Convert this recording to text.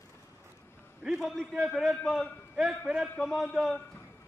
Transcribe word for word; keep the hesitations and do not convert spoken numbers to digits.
Republic day parade पर एक parade commander.